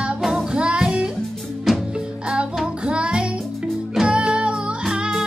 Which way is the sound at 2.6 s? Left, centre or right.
Centre.